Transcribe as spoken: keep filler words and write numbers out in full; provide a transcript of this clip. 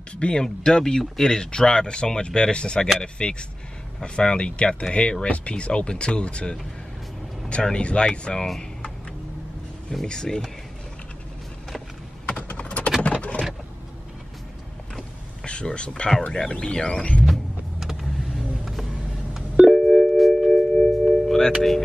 B M W, it is driving so much better since I got it fixed. I finally got the headrest piece open too to turn these lights on. Let me see. Sure, some power gotta be on. Well, that thing